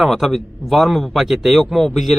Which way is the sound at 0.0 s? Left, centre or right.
Centre.